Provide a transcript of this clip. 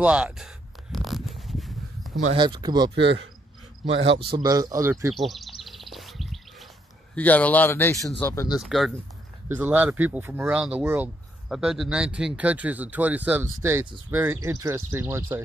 Swat. I might have to come up here. Might help some other people. You got a lot of nations up in this garden. There's a lot of people from around the world. I've been to 19 countries and 27 states. It's very interesting once I